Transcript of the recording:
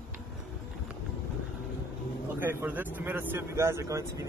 Okay, for this tomato soup, you guys are going to be